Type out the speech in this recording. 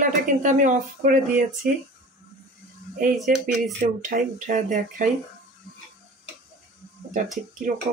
এটা কিন্তু আমি অফ করে দিয়েছি। এই যে পিরিচে উঠায় দেখাই এটা ঠিক কীরকম।